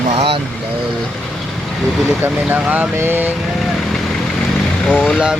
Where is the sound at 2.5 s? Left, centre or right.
Right.